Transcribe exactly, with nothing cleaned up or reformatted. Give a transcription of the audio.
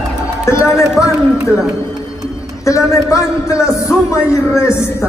Tlalnepantla, Tlalnepantla suma y resta.